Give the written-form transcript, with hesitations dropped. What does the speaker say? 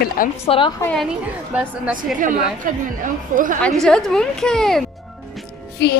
الأنف صراحة يعني، بس انها كثير حلوة. معقد من أنفه. عن جد ممكن. في.